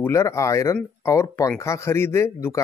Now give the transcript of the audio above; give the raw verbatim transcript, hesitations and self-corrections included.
Cooler, iron और पंखा खरीदे। दुकान।